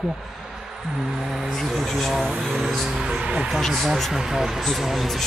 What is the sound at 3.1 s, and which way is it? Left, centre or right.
Speech, centre.